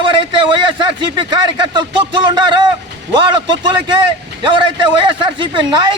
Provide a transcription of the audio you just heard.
ఎవరైతే వైఎస్ఆర్సీపీ కార్యకర్తలు తొత్తులు ఉన్నారో వాళ్ళ తొత్తులకి ఎవరైతే వైఎస్ఆర్సీపీ నాయకులు.